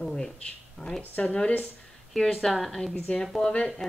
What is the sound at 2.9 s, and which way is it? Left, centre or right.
Speech, centre.